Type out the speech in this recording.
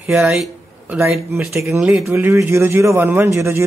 Here I write mistakenly, it will be 001100.